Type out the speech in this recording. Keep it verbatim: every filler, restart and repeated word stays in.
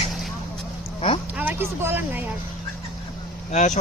হ্যাঁ? আমার কিছু বলার নাই আর। আহ,